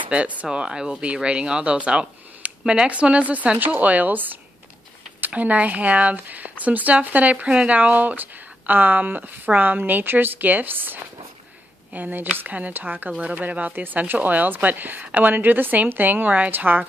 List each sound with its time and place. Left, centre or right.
0.1 s speech: right
0.5 s speech: centre; by 16.8 s right